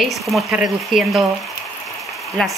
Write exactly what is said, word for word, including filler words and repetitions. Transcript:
¿Veis cómo está reduciendo la